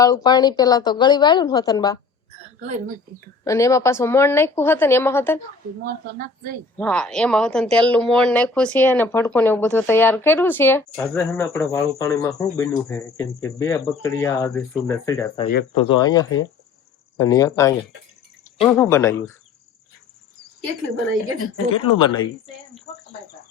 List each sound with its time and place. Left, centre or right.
0.0 s speech: centre
2.6 s speech: right
3.4 s speech: centre
5.8 s speech: right
6.7 s speech: centre
21.9 s speech: centre